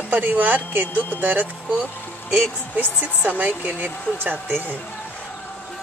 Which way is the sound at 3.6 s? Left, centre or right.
Right.